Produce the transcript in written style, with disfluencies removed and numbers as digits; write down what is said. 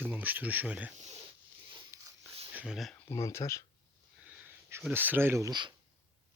Açılmamış türü şöyle. Şöyle bu mantar. Şöyle sırayla olur.